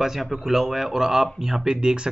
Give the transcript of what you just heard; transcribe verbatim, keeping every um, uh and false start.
पास यहाँ पे खुला हुआ है और आप यहाँ पे देख सकते।